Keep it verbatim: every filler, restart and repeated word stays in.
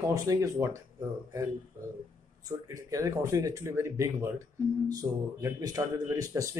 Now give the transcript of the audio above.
Counseling is what? Uh, and uh, so it, career counseling is actually a very big word. Mm-hmm. So let me start with a very specific.